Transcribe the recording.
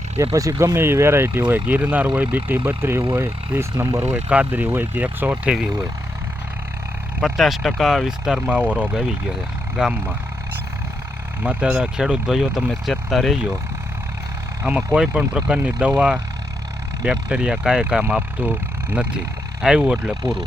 એ પછી ગમે એ વેરાયટી હોય, ગિરનાર હોય, બીટી 32 હોય, 20 નંબર હોય, કાદરી હોય કે 128 હોય, 50% વિસ્તારમાં આવો રોગ આવી ગયો છે ગામમાં. માટે ખેડૂત ભાઈઓ, તમે ચેતતા રહેજો. આમાં કોઈ પણ પ્રકારની દવા, બેક્ટેરિયા કાંઈ કામ આપતું નથી. આવ્યું એટલે પૂરું.